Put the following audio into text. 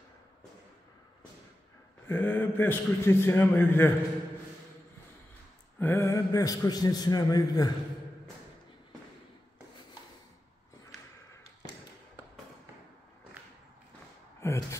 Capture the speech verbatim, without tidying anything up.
E, beskućnici nemaju gde. E, beskućnici nemaju gde. Eto.